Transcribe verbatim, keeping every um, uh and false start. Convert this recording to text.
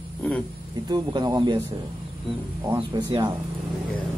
Hmm. Itu bukan orang biasa, Hmm. orang spesial. Ya.